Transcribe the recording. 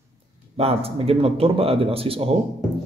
بعد ما جبنا التربة ادي القصيص اهو.